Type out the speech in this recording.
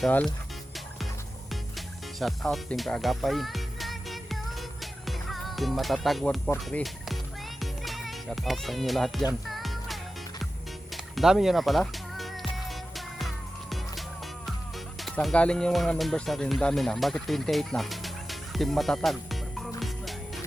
Shout out Team Kaagapay, Team Matatag 143. Shout out sa inyo lahat dyan. Ang dami nyo na pala. Saan galing yung mga members natin? Ang dami na. Bakit 28 na? Team Matatag.